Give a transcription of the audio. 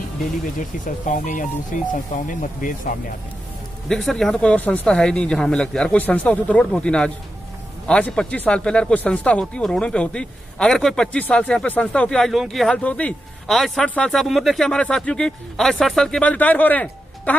Daily wagers की संस्थाओं में या दूसरी संस्थाओं में मतभेद सामने आते हैं? देखिए सर, यहाँ तो कोई और संस्था है ही नहीं जहाँ हमें लगती है। अगर कोई संस्था होती तो रोड पे होती ना। आज से 25 साल पहले अगर कोई संस्था होती वो रोडों पे होती। अगर कोई 25 साल से यहाँ पे संस्था होती आज लोगों की हालत होती। आज 60 साल से आप उम्र देखिए हमारे साथियों की, आज 60 साल के बाद रिटायर हो रहे हैं। कहाँ?